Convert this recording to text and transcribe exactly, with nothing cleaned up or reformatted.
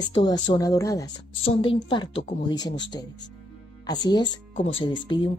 Todas son adoradas, son de infarto, como dicen ustedes. Así es como se despide un